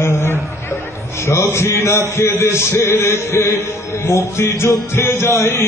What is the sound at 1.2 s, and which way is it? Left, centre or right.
A man's voice, left.